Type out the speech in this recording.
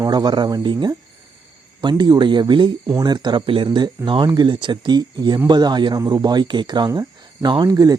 வர்ற வண்டிங்க. வண்டியுடைய விலை ஓனர் தரப்பிலிருந்து 4,80,000 ரூபாய் கேட்குறாங்க. 4.